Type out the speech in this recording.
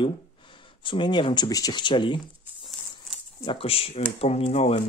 W sumie nie wiem, czy byście chcieli. Jakoś pominąłem.